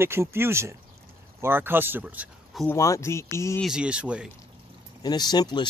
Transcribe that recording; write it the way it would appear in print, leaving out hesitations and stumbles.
The confusion for our customers who want the easiest way and the simplest.